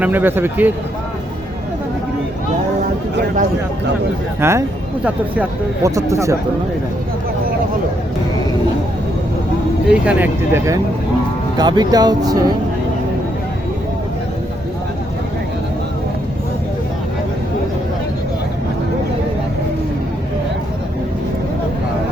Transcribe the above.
এমনি বেচা বিক্রি? হ্যাঁ, 75 76। 75 76। এইখানে একটি দেখেন, গাবিটা হচ্ছে।